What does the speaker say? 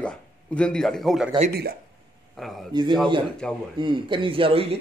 ပါဦးဇင်းသိတာလေဟုတ်လားဒကာကြီးသိလား အဲ့ဒါ မြေစင်းကြီးက ကြားပါ ကနီဆရာတော်ကြီးလေ။